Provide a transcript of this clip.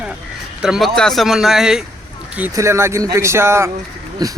त्र्यंबकचं असं म्हणणं आहे की इथल्या नागिनपेक्षा.